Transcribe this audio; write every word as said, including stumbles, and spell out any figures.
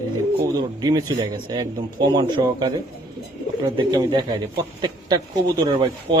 এই যে কবুতর ডিমে চলে গেছে একদম প্রমাণ সহকারে আপনাদেরকে আমি দেখাই দিই প্রত্যেকটা কবুতরের ভাই।